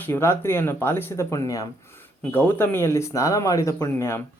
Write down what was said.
ಶಿವರಾತ್ರಿಯನ್ನು ಪಾಲಿಸಿದ ಪುಣ್ಯ, ಗೌತಮಿಯಲ್ಲಿ ಸ್ನಾನ ಮಾಡಿದ ಪುಣ್ಯ.